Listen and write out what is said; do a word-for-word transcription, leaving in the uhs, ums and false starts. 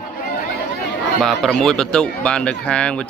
បាទប្រាំមួយបន្ទុកបាននៅខាង។